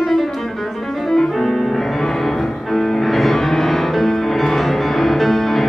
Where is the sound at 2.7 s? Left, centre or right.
Centre.